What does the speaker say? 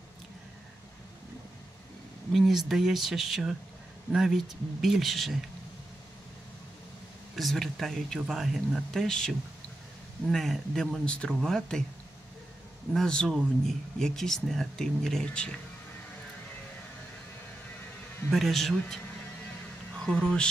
Мені здається, що навіть більше звертають уваги на те, щоб не демонструвати назовні якісь негативні речі. Бережуть хороші.